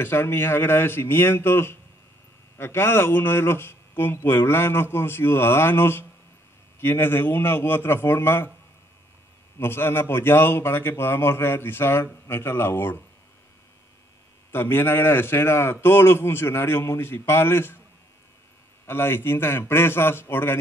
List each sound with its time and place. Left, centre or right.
0.0 s speech: left
9.6 s speech: left
14.5 s speech: left
18.9 s speech: left